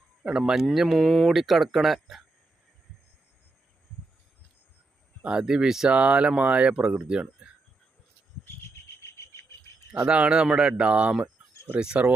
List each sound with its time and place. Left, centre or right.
0.2 s speech: centre
0.9 s speech: centre
1.3 s speech: centre
5.2 s speech: centre
5.9 s speech: right
9.0 s cricket: left
9.9 s speech: right